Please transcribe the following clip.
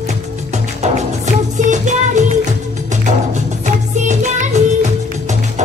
सबसे प्यारी, सबसे न्यारी।